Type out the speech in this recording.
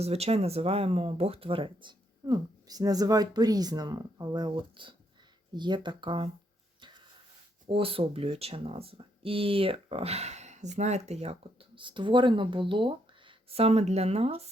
Зазвичай називаємо Бог-творець. Ну, всі називають по-різному, але от є така уособлююча назва. І знаєте, як от створено було саме для нас.